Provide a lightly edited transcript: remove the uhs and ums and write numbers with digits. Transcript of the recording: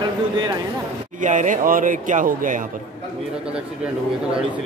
दे रहे हैं ना। ये आए रहे और क्या हो गया यहाँ पर? मेरा कल एक्सीडेंट हो गया था गाड़ी से।